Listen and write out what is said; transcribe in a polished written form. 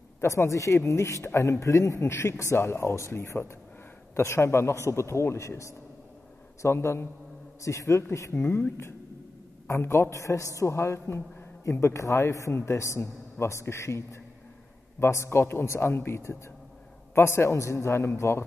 Dass man sich eben nicht einem blinden Schicksal ausliefert, das scheinbar noch so bedrohlich ist, sondern sich wirklich müht, an Gott festzuhalten im Begreifen dessen, was geschieht, was Gott uns anbietet, was er uns in seinem Wort.